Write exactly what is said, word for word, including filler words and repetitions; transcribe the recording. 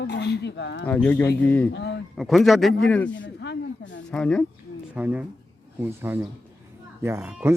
여기 온 지가. 아, 여기 온지 어, 권사 된 지는 사 년째. 사 년? 사 년? 사 년. 야, 권사.